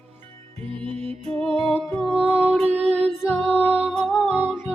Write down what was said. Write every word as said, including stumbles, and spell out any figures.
I pokory.